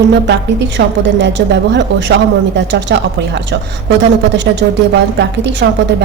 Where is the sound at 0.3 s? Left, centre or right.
Right.